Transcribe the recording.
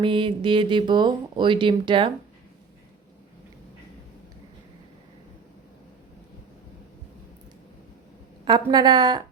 আমি দিয়ে দিব ওই ডিমটা। আপনারা